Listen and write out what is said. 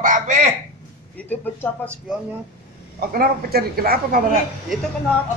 Babe? Itu pecah, Pak, spionnya. Oh, kenapa pecah? Kenapa, Pak Bara? Itu kenapa?